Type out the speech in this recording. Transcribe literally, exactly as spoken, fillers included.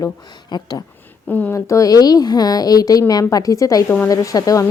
একটা। তো এই হ্যাঁ, এইটাই ম্যাম পাঠিয়েছে, তাই তোমাদের সাথেও আমি।